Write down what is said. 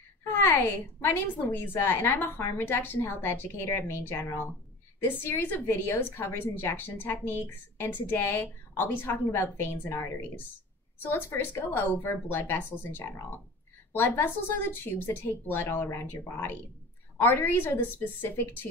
Hi, my name's Louisa, and I'm a harm reduction health educator at MaineGeneral. This series of videos covers injection techniques, and today I'll be talking about veins and arteries. So let's first go over blood vessels in general. Blood vessels are the tubes that take blood all around your body. Arteries are the specific tubes